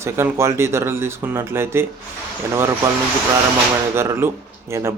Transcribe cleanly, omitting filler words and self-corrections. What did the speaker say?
Second quality ధరలు తీసుకున్నట్లయితే 80 రూపాయల నుంచి ప్రారంభమైన ధరలు 80.